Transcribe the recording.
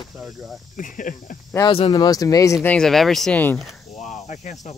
That was one of the most amazing things I've ever seen. Wow. I can't stop.